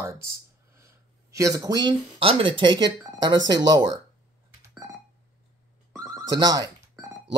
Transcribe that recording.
She has a queen. I'm going to take it. I'm going to say lower. It's a 9.